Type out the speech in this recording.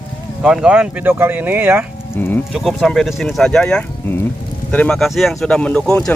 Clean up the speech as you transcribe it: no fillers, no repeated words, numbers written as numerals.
Kawan-kawan, video kali ini ya cukup sampai di sini saja ya. Terima kasih yang sudah mendukung.